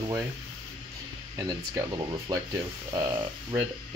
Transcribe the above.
Way. And then it's got little reflective red.